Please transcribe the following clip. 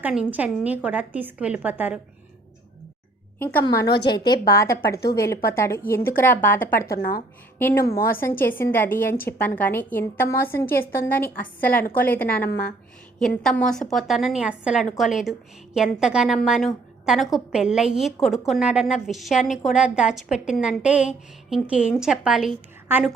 అక్కడి నుంచి అన్నీ కూడా తీసుకువెళ్ళిపోతారు. ఇంకా మనోజ్ అయితే బాధపడుతూ వెళ్ళిపోతాడు. ఎందుకురా బాధపడుతున్నావు? నిన్ను మోసం చేసింది అది అని చెప్పాను, కానీ ఇంత మోసం చేస్తుందని అస్సలు అనుకోలేదు నానమ్మ. ఎంత మోసపోతానని అస్సలు అనుకోలేదు. ఎంతగా నమ్మాను. తనకు పెళ్ళయ్యి కొడుకున్నాడన్న విషయాన్ని కూడా దాచిపెట్టిందంటే ఇంకేం చెప్పాలి.